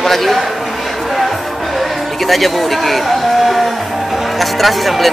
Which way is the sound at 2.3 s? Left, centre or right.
Centre.